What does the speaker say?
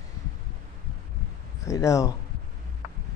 Khởi đầu.